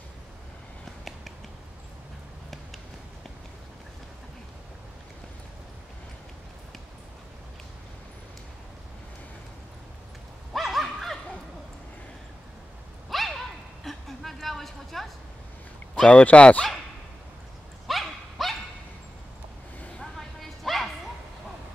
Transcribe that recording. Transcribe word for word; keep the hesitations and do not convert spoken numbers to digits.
Nagrałeś chociaż? Cały czas. Dawaj to jeszcze raz.